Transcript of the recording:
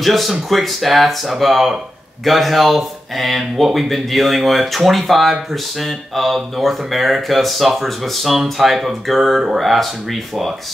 Just some quick stats about gut health and what we've been dealing with. 25% of North America suffers with some type of GERD or acid reflux.